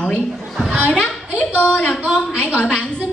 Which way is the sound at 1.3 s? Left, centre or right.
Left.